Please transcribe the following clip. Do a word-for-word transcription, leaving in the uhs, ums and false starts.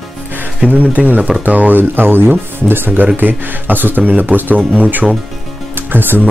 Finalmente, en el apartado del audio, destacar que Asus también le ha puesto mucho a este.